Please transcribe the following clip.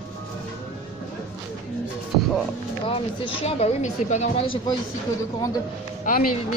Ah, mais c'est chiant, bah oui, mais c'est pas normal à chaque fois ici que de courant de. Ah, mais.